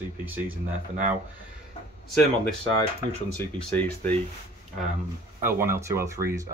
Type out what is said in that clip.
CPCs in there for now. Same on this side, neutral and CPCs, the L1, L2, L3s.